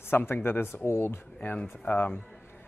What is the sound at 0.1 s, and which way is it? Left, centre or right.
Speech, left.